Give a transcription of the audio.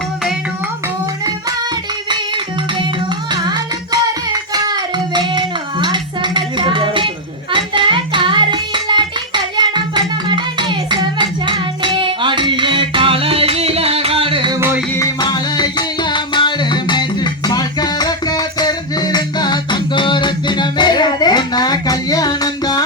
வேணும், மூணு மாடி வீடு வேணும், ஆளுக்கு ஒரு காரு வேணும். ஆசை மச்சானே, அந்த காரு இல்லாட்டி கல்யாணம் பண்ண மாட்டேனே மச்சானே. அடியே காலையில காடு போய் மாலையில மாடு மேய்ச்சு பால் கறக்க தெரிஞ்சிருந்தா தங்கோரத்தினமே. தெரியாது. உன்னை கல்யாணம் தான்.